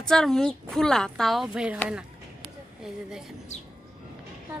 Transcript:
বাচ্চার মুখ খোলা তাও বের হয় না। এই যে দেখেন।